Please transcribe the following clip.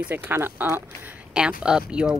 And kind of amp up your